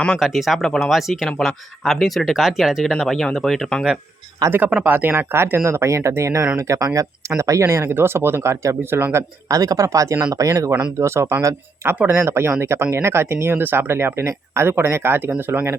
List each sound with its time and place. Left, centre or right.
0.2 s speech: centre
4.4 s speech: right
4.8 s speech: right
6.6 s speech: right
7.3 s speech: right
9.5 s speech: right
11.0 s speech: right